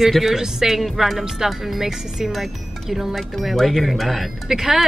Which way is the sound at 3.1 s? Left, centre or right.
Centre.